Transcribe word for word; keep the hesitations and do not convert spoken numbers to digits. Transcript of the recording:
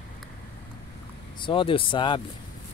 Só Deus sabe.